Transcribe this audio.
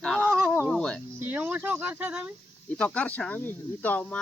ઓવે. એવું શું કરશો તમે? ઈ તો કરશે અમે, ઈ તો.